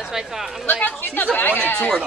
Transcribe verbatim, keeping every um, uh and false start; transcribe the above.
That's what I thought. I'm like, Look how cute the bag Season one and two are the